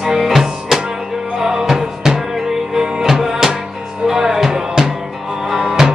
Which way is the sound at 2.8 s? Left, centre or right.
Right.